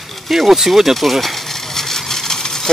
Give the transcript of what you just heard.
И вот сегодня тоже.